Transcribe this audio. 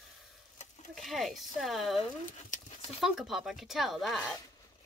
Okay, so it's a Funko Pop, I could tell that.